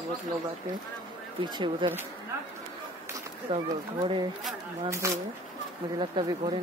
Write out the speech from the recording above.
बहुत लोग आते हैं। पीछे उधर सब घोड़े बांधे हुए, मुझे लगता है अभी घोड़े।